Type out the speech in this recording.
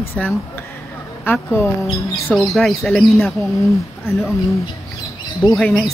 Isang akong. So guys, alam niyo na kung ano ang buhay ng